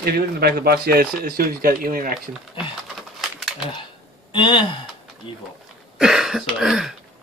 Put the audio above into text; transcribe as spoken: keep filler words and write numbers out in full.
If you look in the back of the box, yeah, it's, it's got alien action. Eh, evil. So.